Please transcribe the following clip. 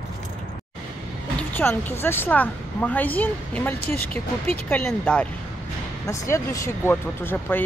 Девчонки, зашла в магазин и мальчишки купить календарь на следующий год. Вот уже.